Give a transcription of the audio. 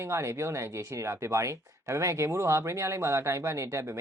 ကနေပြုတ်နိုင်ခြေရှိနေတာဖြစ်ပါတယ်။ဒါပေမဲ့ဂိမ်းမူတို့ဟာပရီးမီးယားလိမှာသာတိုင်ပတ်နေတတ်ပေမဲ့